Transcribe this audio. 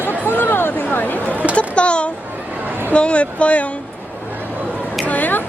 폰으로 된 거 아니야? 미쳤다. 너무 예뻐요. 저요?